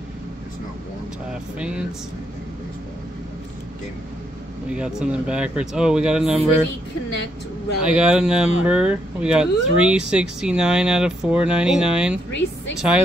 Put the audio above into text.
It's not warm. Ty Fance. Baseball. Game. We got something backwards. Oh, we got a number. City Connect Relic. I got a number. We got 369 out of 499. 369.